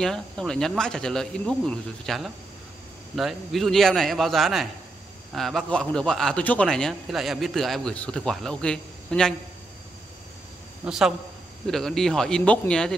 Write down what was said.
Nhá, xong lại nhắn mãi chả trả lời, inbox rồi chán lắm. Đấy, ví dụ như em này, em báo giá này, bác gọi không được, bảo tôi chốt con này nhá, thế là em biết từ em gửi số tài khoản là ok, nó nhanh, nó xong. Chứ để đi hỏi inbox nhé.